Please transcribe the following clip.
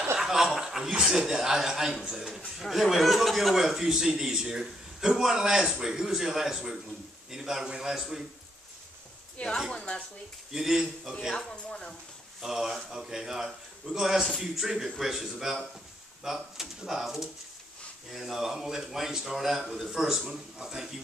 Oh, well, you said that. I ain't gonna say that. But anyway, we're gonna give away a few CDs here. Who won last week? Who was here last week? When anybody win last week? Yeah, I won last week. You did? Okay. Yeah, I won one of them. All right. Okay. All right. We're gonna ask a few trivia questions about the Bible, and I'm gonna let Wayne start out with the first one. I think he